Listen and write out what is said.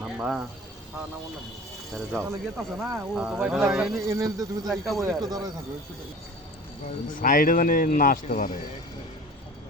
নাম্বা তাহলে যাও। সাইডে জানি না আসতে পারে।